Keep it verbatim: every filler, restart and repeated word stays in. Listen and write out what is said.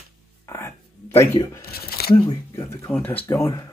Thank you. Well, we got the contest going.